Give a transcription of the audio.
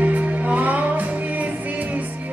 All is.